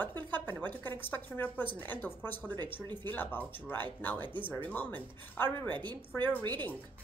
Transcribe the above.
What will happen, what you can expect from your person, and of course, how do they truly feel about you right now at this very moment. Are you ready for your reading?